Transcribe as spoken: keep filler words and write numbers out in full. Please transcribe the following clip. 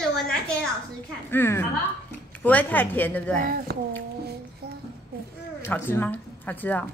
我拿给老师看。嗯，不会太甜，对不对？嗯。好吃吗？好吃哦。